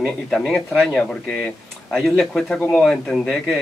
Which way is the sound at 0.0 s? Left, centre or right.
Centre.